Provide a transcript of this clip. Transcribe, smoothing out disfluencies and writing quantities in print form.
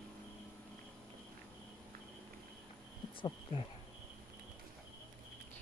What's up there?